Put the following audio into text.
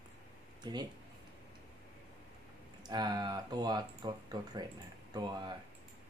ทีนี้ ตัว thread นะตัว